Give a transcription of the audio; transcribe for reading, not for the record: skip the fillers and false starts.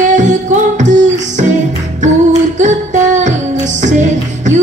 Acontecer, porque tem de ser.